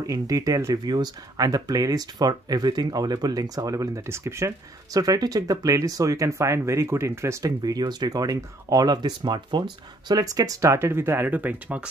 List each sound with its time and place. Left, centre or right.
0.0 s speech: right
0.8 s speech: right
4.9 s speech: right
7.6 s speech: right; by 11.9 s centre